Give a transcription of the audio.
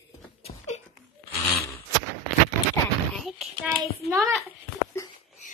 What the heck? Guys, not a.